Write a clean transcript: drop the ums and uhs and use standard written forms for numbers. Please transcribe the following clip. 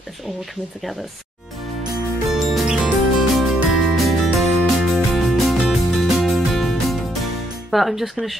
It's all coming together. But I'm just going to show